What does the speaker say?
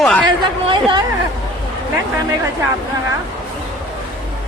แอนสักน้อยเลย แม็กซ์ไม่กระชับนะคะ